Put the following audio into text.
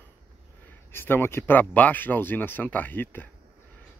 Estamos aqui para baixo da usina Santa Rita.